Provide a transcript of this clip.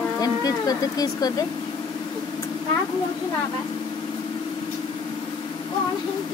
ଏମିତି କିସ୍ କରିଦେ, କିସ୍ କରିଦେ। କାହାକୁ ନା ବା କଣ?